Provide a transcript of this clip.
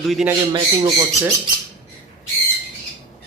2 দিন আগে ম্যাচিংও করছে।